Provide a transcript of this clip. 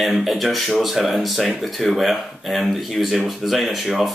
It just shows how in sync the two were, that he was able to design a shoe off.